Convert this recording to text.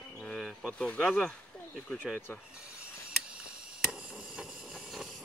Поток газа и включается.